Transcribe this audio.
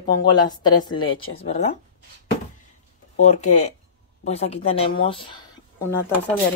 Pongo las tres leches, ¿verdad? Porque pues aquí tenemos una taza de harina.